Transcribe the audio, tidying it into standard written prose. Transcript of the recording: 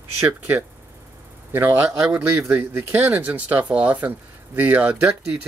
ship kit. You know, I would leave the cannons and stuff off, and the deck detail.